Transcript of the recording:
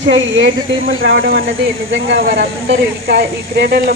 7 టీములు రావడం అన్నది నిజంగా వారందరూ ఈ క్రీడల్లో.